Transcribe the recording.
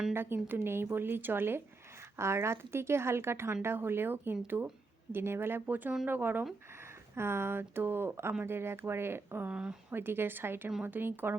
ঠান্ডা কিন্তু নেই বললেই চলে। আর রাতের দিকে হালকা ঠান্ডা হলেও কিন্তু দিনের বেলায় প্রচণ্ড গরম। তো আমাদের একবারে ওইদিকের সাইডের মতনই গরম।